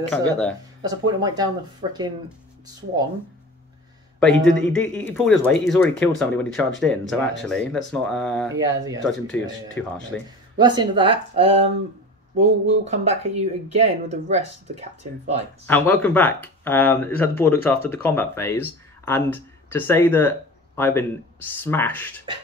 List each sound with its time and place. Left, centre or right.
0.1 s speech: centre
0.8 s speech: centre
4.2 s speech: centre
8.5 s speech: centre
9.0 s speech: centre
10.6 s speech: centre
15.6 s speech: centre